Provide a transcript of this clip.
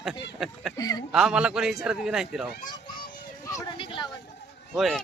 हा, मला कोणी विचारत बी नाही ती राव. होय.